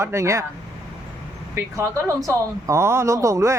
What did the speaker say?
สอย่างเงี้ย ปิดคอร์สก็รวมส่ง อ๋อรวมส่งด้วย